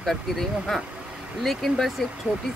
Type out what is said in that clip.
करती रही हूँ। हाँ, लेकिन बस एक छोटी